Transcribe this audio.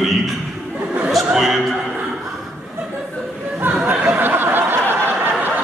Lík a spojit.